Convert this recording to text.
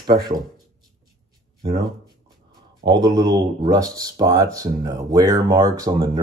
Special, you know? All the little rust spots and wear marks on the